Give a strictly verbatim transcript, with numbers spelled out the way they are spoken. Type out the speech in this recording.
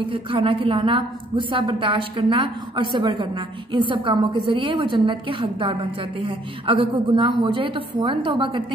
खाना खिलाना, गुस्सा बर्दाश्त करना और सब्र करना, इन सब कामों के ज़रिए वो जन्नत के हकदार बन जाते हैं। अगर कोई गुनाह हो जाए तो फ़ौरन तौबा करते।